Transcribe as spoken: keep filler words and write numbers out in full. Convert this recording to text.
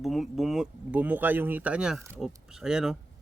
Bumu- bumu- bumuka yung hita niya. Oops, ayan oh.